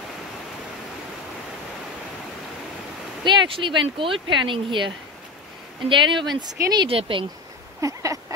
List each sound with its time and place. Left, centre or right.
3.3 s speech: right
6.3 s speech: right
7.8 s a sound: right